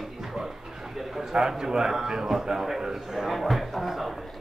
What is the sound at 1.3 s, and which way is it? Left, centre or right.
A man's voice, centre.